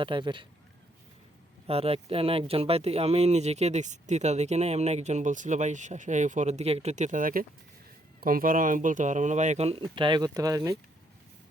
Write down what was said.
টাইপের। আর একটা না একজন ভাই, আমি নিজেকে দেখছি তিতা দেখি না, এমনি একজন বলছিল ভাই সেই উপরের দিকে একটু তিতা থাকে, কনফার্ম আমি বলতে পারবো না ভাই, এখন ট্রাই করতে পারি নাই।